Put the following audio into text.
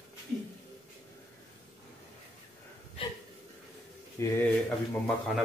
ये अभी मम्मा खाना।